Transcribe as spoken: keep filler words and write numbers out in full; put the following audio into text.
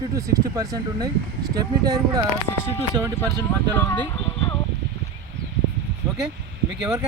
To sixty percent ఉన్నాయి. Stepney tyre కూడా sixty to seventy percent మధ్యలో ఉంది. ఓకే, మీకు ఎవరికైనా.